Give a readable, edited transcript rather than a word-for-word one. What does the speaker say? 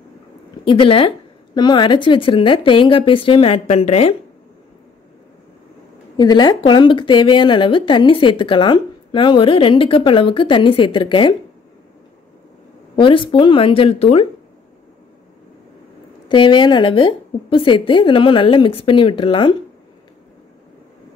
இதில் நம்ம அரைச்சி வச்சுருந்த தேங்காய் பேஸ்ட்டையும் ஆட் பண்ணுறேன். இதில் குழம்புக்கு தேவையான அளவு தண்ணி சேர்த்துக்கலாம். நான் ஒரு 2 கப் அளவுக்கு தண்ணி சேர்த்துருக்கேன். ஒரு ஸ்பூன் மஞ்சள் தூள், தேவையான அளவு உப்பு சேர்த்து இதை நம்ம நல்லா மிக்ஸ் பண்ணி விட்டுடலாம்.